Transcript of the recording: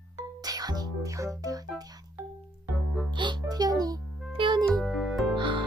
태연이, 태연이, 태연이, 태연이, 태연이, 태연이.